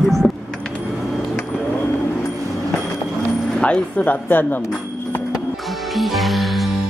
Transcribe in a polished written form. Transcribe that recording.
아이스 라떼 한 잔 주세요. 커피 향.